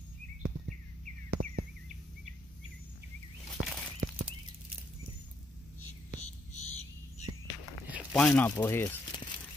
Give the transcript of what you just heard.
This pineapple here.